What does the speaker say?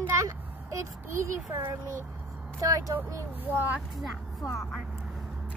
And then it's easy for me, so I don't need to walk that far.